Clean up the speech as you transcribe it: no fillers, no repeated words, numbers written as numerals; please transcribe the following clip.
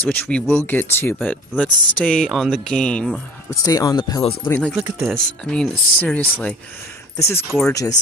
Which we will get to, but let's stay on the game. Let's stay on the pillows. I mean, like, look at this. I mean, seriously, this is gorgeous.